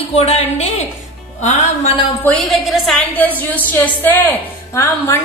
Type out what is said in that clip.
కూడా అండి. మనం పొయ్యి దగ్గర శానిటైజ్ యూజ్ చేస్తే.